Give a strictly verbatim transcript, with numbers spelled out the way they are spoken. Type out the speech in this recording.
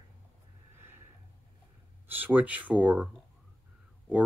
Switch for.